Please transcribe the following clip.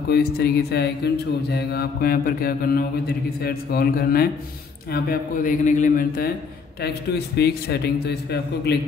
आपको इस तरीके से आइकन शो हो जाएगा। आपको यहाँ पर क्या करना होगा, इधर की साइड स्क्रॉल करना है। यहाँ पे आपको देखने के लिए मिलता है text to speech setting, तो इस पर आपको क्लिक।